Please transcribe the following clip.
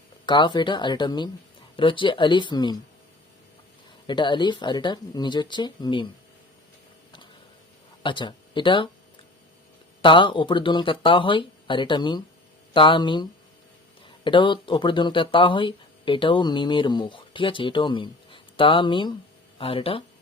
Calf এটা আর এটা মিম, এটা হচ্ছে আলিফ মিম, এটা আলিফ আর এটা নিচে হচ্ছে মিম। আচ্ছা, এটা তা, ওপরের দুনুকটা তা হয় আর এটা মিম, তা মিম। এটাও ওপরের দুনুকটা তা হয়, এটাও মিমের মুখ, ঠিক আছে, এটাও মিম, তা মিম আর এটা।